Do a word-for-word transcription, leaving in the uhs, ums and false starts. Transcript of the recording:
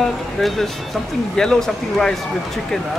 There's this something yellow, something rice with chicken. Uh.